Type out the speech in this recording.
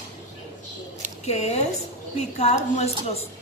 Que es picar nuestros